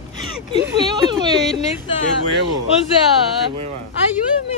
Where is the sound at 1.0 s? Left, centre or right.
Centre.